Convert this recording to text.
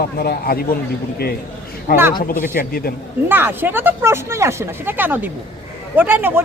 আপনারা আজীবন বিপুলকে সাধারণ সম্পাদকের চেয়ার দিয়ে দেন? না, সেটা তো প্রশ্নই আসে না, সেটা কেন দিব? ওটা।